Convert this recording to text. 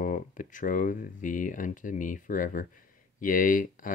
Betroth thee unto me forever. Yea, I